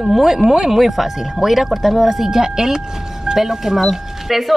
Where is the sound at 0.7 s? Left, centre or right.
Centre.